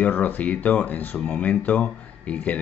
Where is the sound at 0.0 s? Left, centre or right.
Left.